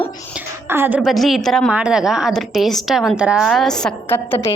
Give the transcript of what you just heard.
ಅದ್ರ ಬದ್ಲು ಈ ಥರ ಮಾಡಿದಾಗ ಅದ್ರ ಟೇಸ್ಟ ಒಂಥರ ಸಖತ್ತು.